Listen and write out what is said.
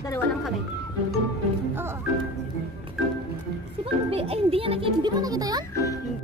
Dalawa lang kami. Oo. Si Bambi, ay hindi niya nakita. Hindi mo nakita yan?